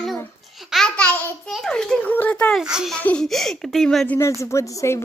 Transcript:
Nu. Asta este. Ești în gură ta și că te imaginați poate să aibă.